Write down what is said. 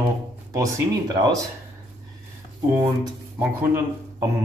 Noch ein paar Semmeln draus und man kann dann am